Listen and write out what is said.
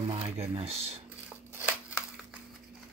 My goodness.